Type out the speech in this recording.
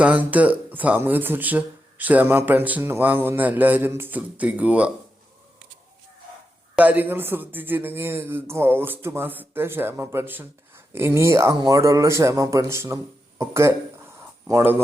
സംസ്ഥാനത്ത് സാമൂഹ്യ സുരക്ഷ ക്ഷേമ പെൻഷൻ വാങ്ങുന്ന എല്ലാവരും ശ്രദ്ധിക്കുക. കാര്യങ്ങൾ ശ്രദ്ധിച്ചില്ലെങ്കിൽ നിങ്ങൾക്ക് ഓഗസ്റ്റ് മാസത്തെ ക്ഷേമ പെൻഷൻ, ഇനി അങ്ങോട്ടുള്ള ക്ഷേമ പെൻഷനും ഒക്കെ മുടങ്ങും.